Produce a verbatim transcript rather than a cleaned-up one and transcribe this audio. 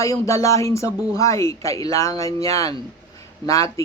Tayong dalahin sa buhay, kailangan yan natin.